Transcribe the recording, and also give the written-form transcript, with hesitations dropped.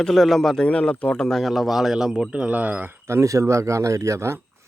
பக்கத்தில் எல்லாம் பார்த்தீங்கன்னா எல்லாம் தோட்டம் தாங்க. எல்லாம் வாழையெல்லாம் போட்டு நல்லா தண்ணி செல்வாக்கான ஏரியா தான்.